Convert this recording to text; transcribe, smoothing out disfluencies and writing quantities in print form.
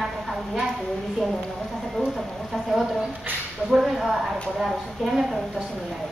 Trazabilidad, te voy diciendo, me gusta este producto, me gusta este otro, pues vuelve a recordar o sugiéreme productos similares.